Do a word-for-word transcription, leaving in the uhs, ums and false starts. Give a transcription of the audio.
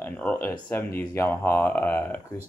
An early, uh, seventies Yamaha uh, acoustic.